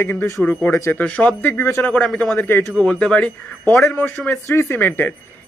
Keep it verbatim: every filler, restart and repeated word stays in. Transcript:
কিন্তু শুরু করেছে। তো সব দিক বিবেচনা করে আমি তোমাদেরকে এইটুকু বলতে পারি, পরের মরশুমে শ্রী সিমেন্টের।